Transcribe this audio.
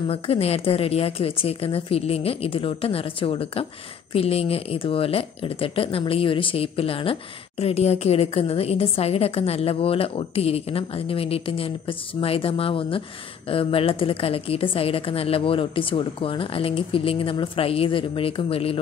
നമുക്ക് നേരത്തെ റെഡിയാക്കി വെച്ചേക്കുന്ന ഫില്ലിങ് ഇതിലോട്ട് നിറച്ച് കൊടുക്കാം. ഫില്ലിങ് ഇതുപോലെ എടുത്തിട്ട് നമ്മൾ ഈ ഒരു ഷേപ്പിലാണ് റെഡിയാക്കി എടുക്കുന്നത്. ഇതിന്റെ സൈഡൊക്കെ നല്ലപോലെ ഒട്ടിയിരിക്കണം. അതിന് വേണ്ടിയിട്ട് ഞാനിപ്പോൾ മൈദമാവൊന്ന് വെള്ളത്തിൽ കലക്കിയിട്ട് സൈഡൊക്കെ നല്ലപോലെ ഒട്ടിച്ച് കൊടുക്കുവാണ്. അല്ലെങ്കിൽ ഫില്ലിങ് നമ്മൾ ഫ്രൈ ചെയ്ത് വരുമ്പോഴേക്കും വെളിയിലോട്ട്.